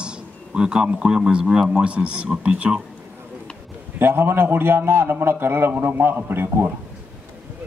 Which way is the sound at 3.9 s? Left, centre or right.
Right.